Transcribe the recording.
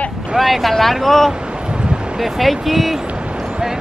Right, tan largo de fakie.